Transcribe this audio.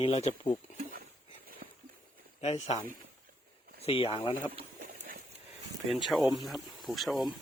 นี่เราจะปลูก ได้3-4อย่างแล้วนะครับ เป็นชะอมนะครับ ปลูกชะอม